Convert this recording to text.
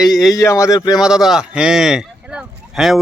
এই যে আমাদের প্রেমা দাদা, হ্যাঁ হ্যাঁ।